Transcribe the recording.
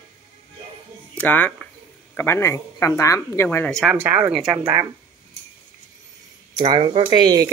Đó, cái bánh này 68 chứ không phải là 66 đâu nha, 68. Rồi có cái.